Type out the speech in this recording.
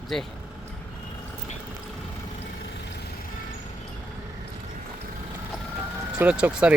జై హింద్. చూడొచ్చు ఒకసారి.